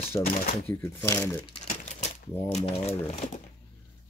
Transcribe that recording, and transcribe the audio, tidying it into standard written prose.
Of them I think you could find at Walmart or